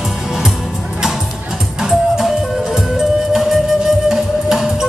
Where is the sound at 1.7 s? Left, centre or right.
Centre.